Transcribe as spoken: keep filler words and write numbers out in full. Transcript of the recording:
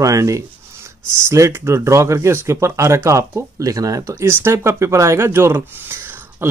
రాయండి। Slate draw करके उसके ऊपर अरका आपको लिखना है। तो इस टाइप का पेपर आएगा जो।